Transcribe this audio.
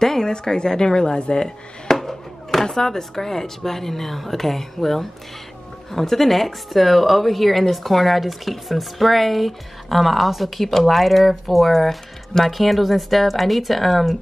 Dang, that's crazy. I didn't realize that. I saw the scratch, but I didn't know. Okay, well, on to the next. So over here in this corner, I just keep some spray. I also keep a lighter for my candles and stuff. I need to